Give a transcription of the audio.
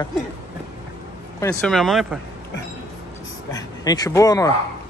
Conheceu minha mãe, pai? Gente boa ou não é?